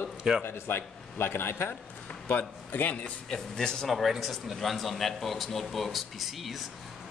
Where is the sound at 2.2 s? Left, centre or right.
Left.